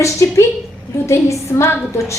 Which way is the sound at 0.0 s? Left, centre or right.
Left.